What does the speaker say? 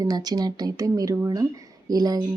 నచ్చినట్టయితే మీరు కూడా ఇలా.